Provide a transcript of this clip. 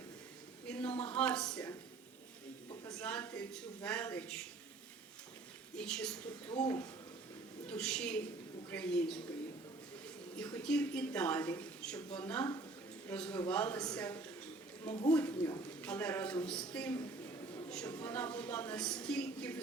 Він намагався показати цю велич і чистоту душі української. І хотів і далі, щоб вона розвивалася могутньо, але разом з тим, щоб вона була настільки.